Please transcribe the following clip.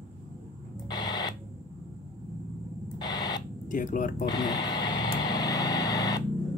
Dia keluar powernya.